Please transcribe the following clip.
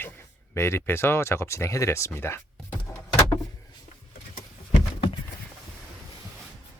매립해서 작업 진행해 드렸습니다.